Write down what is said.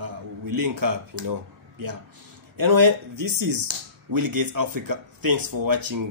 We link up, you know. Yeah. Anyway, this is Willie Gates Africa. Thanks for watching.